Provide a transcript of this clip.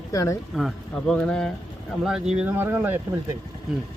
ആണ്. അപ്പോൾ അങ്ങനെ നമ്മളെ ജീവിതമാർഗ്ഗമുള്ള ഏറ്റവും വലുത്.